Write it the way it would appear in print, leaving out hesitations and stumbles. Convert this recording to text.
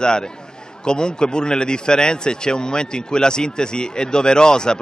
Comunque, pur nelle differenze, c'è un momento in cui la sintesi è doverosa.